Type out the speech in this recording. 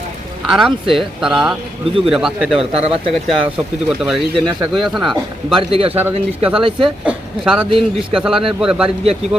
আরামসে তারা রুজু করে ভাত খাইতে পারে, তারা বাচ্চা কাচ্চা সব কিছু করতে পারে। এই যে নেশা করে আছে না, বাড়িতে গিয়ে সারাদিন রিক্সা চালাইছে, সারাদিন রিক্সা চালানোর পরে বাড়িতে গিয়ে কী?